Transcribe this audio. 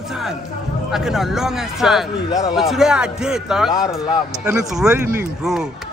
Time. Like in a long ass time. Me, but today I did, dog. Lot of love, my And it's raining, bro.